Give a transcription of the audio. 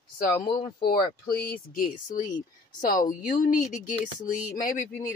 So moving forward, please get sleep. So you need to get sleep. Maybe if you need